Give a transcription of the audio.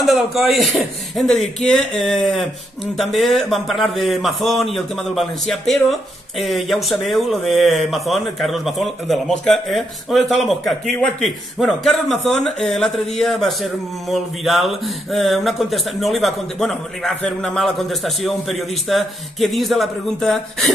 Banda d'Alcoi, hem de dir que també vam parlar de Mazón i el tema del valencià, però ja ho sabeu, lo de Mazón, Carlos Mazón, el de la mosca, eh? On està la mosca? Aquí o aquí? Bueno, Carlos Mazón l'altre dia va ser molt viral, una contesta, no li va bueno, li va fer una mala contestació a un periodista que dins de la pregunta.